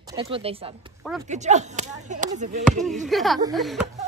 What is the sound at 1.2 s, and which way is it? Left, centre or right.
Speech, centre.